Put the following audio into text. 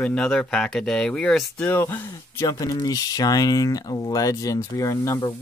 Another Packaday. We are still jumping in these Shining Legends. We are in number